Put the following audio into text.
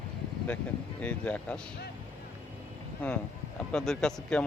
দেখেন এই যে আকাশ। হ্যাঁ, আপনাদের কাছে কেমন?